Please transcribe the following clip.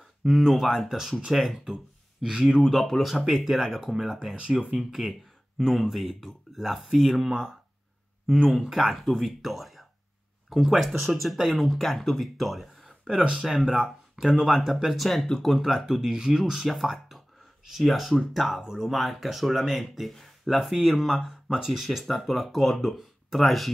90 su 100. Giroud, dopo lo sapete raga come la penso, io finché non vedo la firma non canto vittoria. Con questa società io non canto vittoria, però sembra che al 90% il contratto di Giroud sia fatto, sia sul tavolo, manca solamente la firma, ma ci sia stato l'accordo tra